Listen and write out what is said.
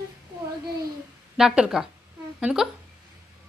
డాక్టర్కా? ఎందుకు?